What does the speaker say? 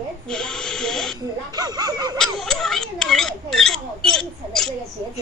子啦，鞋子啦，甚至外面呢，你也可以放哦多一层的这个鞋子。